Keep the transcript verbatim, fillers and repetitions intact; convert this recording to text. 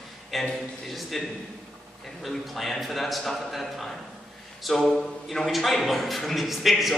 And they just didn't, they didn't really plan for that stuff at that time. So, you know, we try and learn from these things.